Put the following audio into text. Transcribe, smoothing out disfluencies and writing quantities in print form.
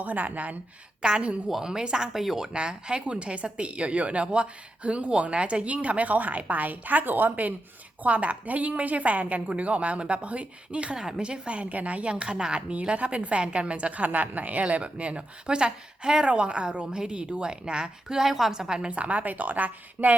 ขนาดนั้น การหึงหวงไม่สร้างประโยชน์นะ ให้คุณใช้สติเยอะๆนะ เพราะว่าหึงหวงนะจะยิ่งทำให้เขาหายไป ถ้าเกิดว่ามันเป็นความแบบถ้ายิ่งไม่ใช่แฟนกันคุณนึกออกมาเหมือนแบบเฮ้ยนี่ขนาดไม่ใช่แฟนกันนะ ยังขนาดนี้แล้วถ้าเป็นแฟนกันมันจะขนาดไหนอะไรแบบเนี้ยเนาะเพราะฉะนั้นให้ระวังอารมณ์ให้ดีด้วยนะ เพื่อให้ความสัมพันธ์มันสามารถไปต่อได้ใน